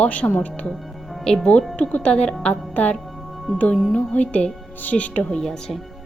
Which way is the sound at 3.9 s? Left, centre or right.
Left.